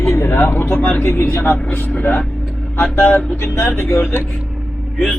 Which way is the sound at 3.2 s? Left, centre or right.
Left.